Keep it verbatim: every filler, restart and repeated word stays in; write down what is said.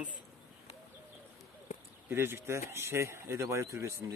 Bilecik'te Şeyh Edebali Türbesi'ndeyiz.